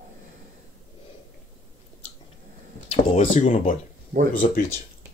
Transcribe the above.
Ovo je sigurno bolje. Bolje. Za piće.